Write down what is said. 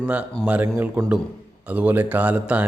മരങ്ങൾ കൊണ്ടും അതുപോലെ കാലത്ത്.